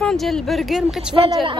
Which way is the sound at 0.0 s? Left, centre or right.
Centre.